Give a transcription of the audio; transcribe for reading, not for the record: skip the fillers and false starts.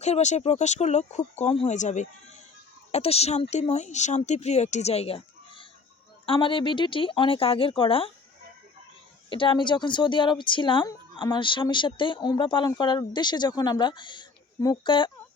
মুখের ভাষায় প্রকাশ করলেও খুব কম হয়ে যাবে। এত শান্তিময়, শান্তিপ্রিয় একটি জায়গা। আমার এই ভিডিওটি অনেক আগের করা। এটা আমি যখন সৌদি আরব ছিলাম, আমার স্বামীর সাথে উমরা পালন করার উদ্দেশ্যে যখন আমরা মক্কা।